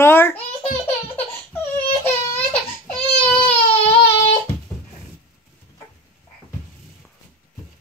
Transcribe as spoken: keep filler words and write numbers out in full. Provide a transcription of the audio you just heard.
Are?